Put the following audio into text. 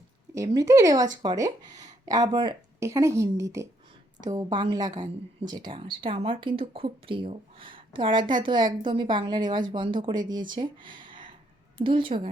এমনিতেই রেওয়াজ করে, আবার এখানে হিন্দিতে। তো বাংলা গান যেটা, সেটা আমার কিন্তু খুব প্রিয়। তো আরাধ্যা তো একদমই বাংলা রেওয়াজ বন্ধ করে দিয়েছে। দুলছো কেন?